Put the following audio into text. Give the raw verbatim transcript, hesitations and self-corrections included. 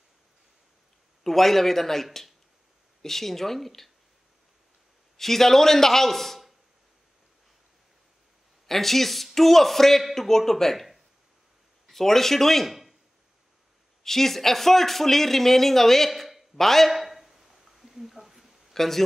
to while away the night. Is she enjoying it? She's alone in the house and she's too afraid to go to bed. So what is she doing? She's effortfully remaining awake by consuming.